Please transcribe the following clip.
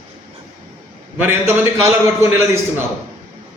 మరి ఎంతమంది కాలర్ పట్టుకొని నిలదీస్తున్నారు?